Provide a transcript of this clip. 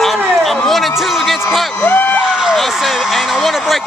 I'm 1-2 against Pikeville. I said, and I want to break